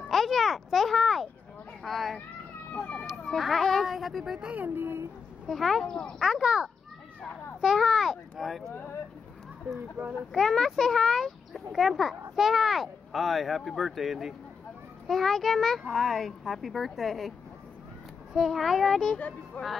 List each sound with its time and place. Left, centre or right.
0.1 s a child's voice: centre
2.7 s speech: left
3.3 s speech: centre
4.6 s speech: right
5.5 s speech: centre
5.9 s speech: centre
6.1 s speech: centre
6.4 s a child's voice: centre
7.6 s speech: centre
9.8 s speech: right
10.3 s speech: centre
18.3 s speech: centre
19.1 s speech: left